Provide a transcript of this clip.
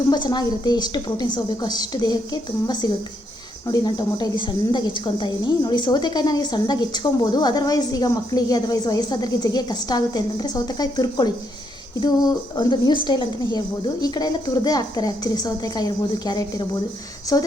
ತುಂಬ ಚೆನ್ನಾಗಿರುತ್ತೆ. ಎಷ್ಟು ಪ್ರೋಟೀನ್ಸ್ ಹೋಗಬೇಕು ಅಷ್ಟು ದೇಹಕ್ಕೆ ತುಂಬ ಸಿಗುತ್ತೆ. ನೋಡಿ, ನಾನು ಟೊಮೊಟೊ ಇಲ್ಲಿ ಸಣ್ಣದಾಗಿ ಹೆಚ್ಕೊತಾ ಇದ್ದೀನಿ. ನೋಡಿ, ಸೌತೆಕಾಯಿನ ನೀವು ಸಣ್ಣದಾಗಿ ಹೆಚ್ಕೊಬೋದು. ಅದರ್ವೈಸ್ ಈಗ ಮಕ್ಕಳಿಗೆ, ಅದರ್ವೈಸ್ ವಯಸ್ಸಾದವ್ರಿಗೆ ಜಗಿಯೋಕೆ ಕಷ್ಟ ಆಗುತ್ತೆ ಅಂತಂದರೆ ಸೌತೆಕಾಯಿ ತುರ್ಕೊಳ್ಳಿ. ಇದು ಒಂದು ನ್ಯೂ ಸ್ಟೈಲ್ ಅಂತಲೇ ಹೇಳ್ಬೋದು. ಈ ಕಡೆ ಎಲ್ಲ ತುರಿದೇ ಹಾಕ್ತಾರೆ ಆ್ಯಕ್ಚುಲಿ. ಸೌತೆಕಾಯಿ ಇರ್ಬೋದು, ಕ್ಯಾರೆಟ್ ಇರ್ಬೋದು. ಸೌತೆ.